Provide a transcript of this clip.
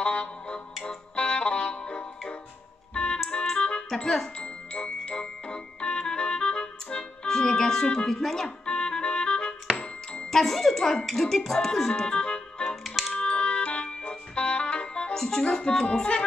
T'as peur? J'ai négation Popit Mania. T'as vu de toi, de tes propres yeux, t'as vu. Si tu veux, je peux te refaire.